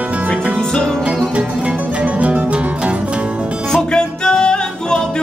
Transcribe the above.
Feita ilusão. Vou cantando ao teu